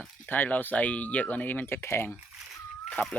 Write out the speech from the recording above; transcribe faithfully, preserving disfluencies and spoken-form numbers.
ถ้าเราใส่เยอะกว่านี้มันจะแข็ง ขับแล้ว